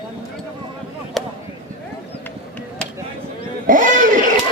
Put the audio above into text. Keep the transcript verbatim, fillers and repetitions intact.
ఏయ్!